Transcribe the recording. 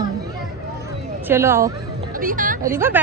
चलो आओ। अरीबा।